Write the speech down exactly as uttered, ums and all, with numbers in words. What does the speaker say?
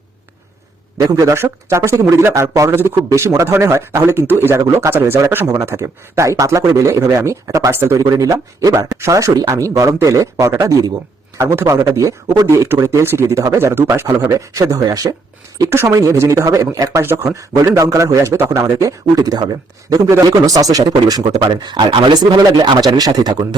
দেখুন প্রিয় দর্শক, চারপাশ থেকে মুড়ে দিলাম। আর পরোটা যদি খুব বেশি মোটা ধরনের হয় তাহলে কিন্তু এই জায়গাগুলো কাঁচা রয়ে যাওয়ার একটা সম্ভাবনা থাকে, তাই পাতলা করে বেলে এভাবে আমি একটা পার্সেল তৈরি করে নিলাম। এবার সরাসরি আমি গরম তেলে পরোটাটা দিয়ে দিব। তার মধ্যে পরোটাটা দিয়ে উপর দিয়ে একটু করে তেল ছিটিয়ে দিতে হবে যেন দুপাশ ভালোভাবে সেদ্ধ হয়ে আসে। একটু সময় নিয়ে ভেজে নিতে হবে এবং এক পাশ যখন golden brown colour হয়ে আসবে তখন আমাদেরকে উল্টে দিতে হবে। দেখুন প্রিয় দর্শক, যে কোনো সসের সাথে পরিবেশন করতে পারেন। আর আমার রেসিপি ভালো লাগলে আমার চ্যানেলের সাথেই থাকুন।